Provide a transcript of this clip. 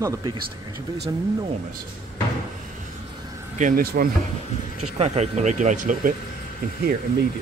Not the biggest steam engine, but it's enormous. Again, this one, just crack open the regulator a little bit. You can hear it immediately.